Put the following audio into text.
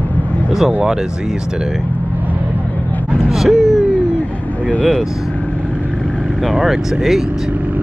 There's a lot of Z's today. Sheesh. Look at this. The RX-8.